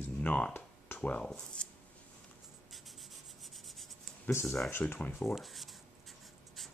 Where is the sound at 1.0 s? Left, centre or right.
Left.